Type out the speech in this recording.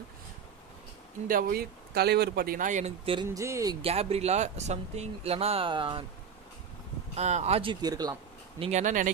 இந்த வீக் தலைவர் பார்த்தீங்கன்னா எனக்கு தெரிஞ்சு கேப்ரிலா சம்திங் இல்லைன்னா ஆஜித் இருக்கலாம். நீங்கள் என்ன நினை?